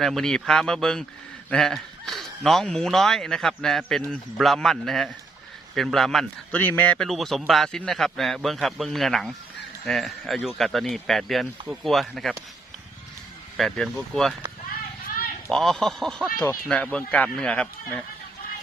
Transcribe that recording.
นะมื้อนี้พามาเบิงนะฮะ น้องหมูน้อยนะครับนะเป็นบราหมันนะฮะ เป็นบราหมันตัวนี้แม่เป็นลูกผสมบราซิลนะครับนะเบิ้งครับเบิ้งเนื้อหนัง นะฮะอายุกับตอนนี้8 เดือนกว่าๆนะครับ8 เดือนกว่าๆปอ โถนะเบิ้งกล้ามเนื้อครับนะ